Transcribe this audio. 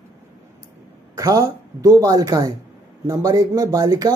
खा दो बालिकाएं, नंबर 1 में बालिका।